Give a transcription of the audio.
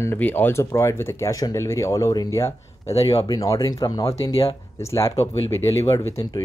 And we also provide with a cash on delivery all over India. Whether you have been ordering from North India, this laptop will be delivered within to